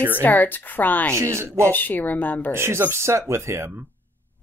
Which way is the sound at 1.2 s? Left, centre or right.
Right.